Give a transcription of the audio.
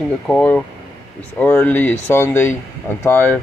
The coil. It's early, it's Sunday, I'm tired.